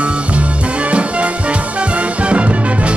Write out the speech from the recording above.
(no speech)